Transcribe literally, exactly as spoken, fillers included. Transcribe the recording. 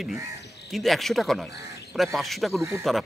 কিন্তু একশো টাকা নয়, প্রায় পাঁচশো টাকার উপর তারা।